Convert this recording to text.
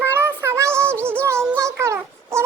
বড় সবাই এই ভিডিও এনজয় করো।